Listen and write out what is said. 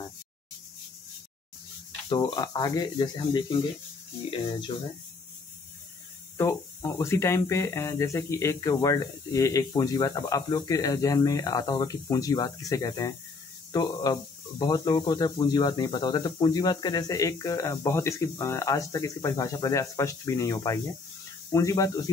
है। तो आगे जैसे हम देखेंगे कि जो है तो उसी टाइम पे जैसे कि एक वर्ड, ये एक पूंजीवाद, अब आप लोग के जहन में आता होगा कि पूंजीवाद किसे कहते हैं, तो बहुत लोगों को होता है पूंजीवाद नहीं पता होता है। तो पूंजीवाद का जैसे एक बहुत इसकी आज तक इसकी परिभाषा पहले स्पष्ट भी नहीं हो पाई है। पूंजीवाद उसी